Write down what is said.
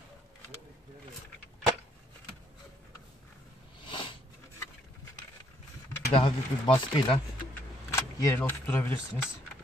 Daha hafif bir baskıyla yerine oturtturabilirsiniz.